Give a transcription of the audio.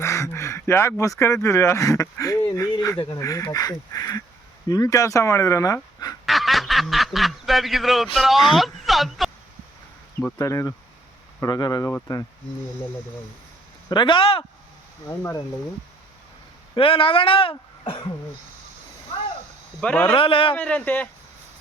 ಯಾಕೆ ಬಸ್ ಕರಿತೀರಿ? ಏ, ನೀರು ಇಳಿದ ಕಣ, ನೀರು ಕಟ್ಟೆ. ಹಿಂಗ್ ಕೆಲಸ ಮಾಡಿದ್ರನ? ಬರ್ತಾನೆ ಇರು. ರಗ ರಗ ಬರ್ತಾನೆ. ಎಲ್ಲೆಲ್ಲ. ರಗ. ಮಾರಲ್ಲ ಇದು. ಏ ನಾಗಣ್ಣ, ಬರಲ್ಲ. ಅಂತೆ.